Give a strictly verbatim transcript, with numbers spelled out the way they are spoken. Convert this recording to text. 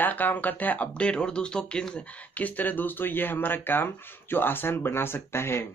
क्या काम करता है अपडेट और दोस्तों किस किस तरह दोस्तों ये हमारा काम जो आसान बना सकता है।